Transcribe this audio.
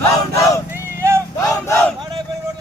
CM.